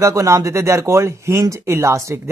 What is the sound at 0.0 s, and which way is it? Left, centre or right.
Speech, right.